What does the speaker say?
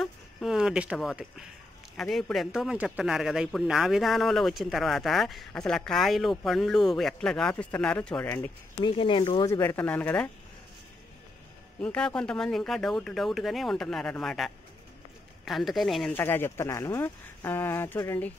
Disturb అవుతాయి. అదే ఇప్పుడు ఎంతోమంది చెప్తున్నారు కదా, ఇప్పుడు నా విధానంలో వచ్చిన తర్వాత అసలు ఆ కాయలు పండ్లు ఎట్లా కాపిస్తున్నారో చూడండి. మీకే నేను రోజు పెడుతున్నాను కదా. ఇంకా కొంతమంది ఇంకా డౌట్గానే ఉంటున్నారనమాట. అందుకే నేను ఇంతగా చెప్తున్నాను. చూడండి.